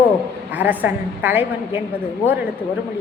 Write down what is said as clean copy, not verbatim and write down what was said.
அரசன், தலைவன் என்பது ஓரெழுத்து ஒரு மொழி.